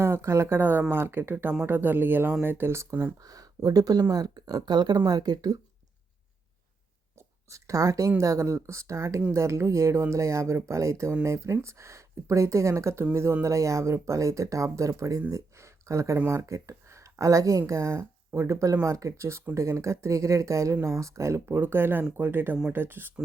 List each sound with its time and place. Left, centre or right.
0.0 s speech: right
0.6 s speech: right
3.2 s speech: right
7.2 s speech: right
8.2 s speech: right